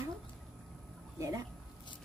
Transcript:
Vậy đó.